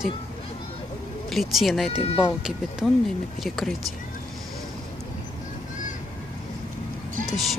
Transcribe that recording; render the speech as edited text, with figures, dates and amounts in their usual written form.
Плите, на этой балке бетонной, на перекрытии. Это еще.